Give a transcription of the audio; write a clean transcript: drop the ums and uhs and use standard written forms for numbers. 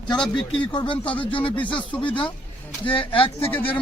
যারা বিক্রি করবেন তাদের জন্য বিশেষ সুবিধা যে 1 থেকে 1.5।